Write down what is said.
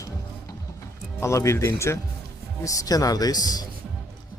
Alabildiğince. Biz kenardayız.